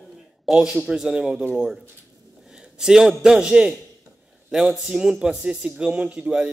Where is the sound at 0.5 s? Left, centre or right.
Centre.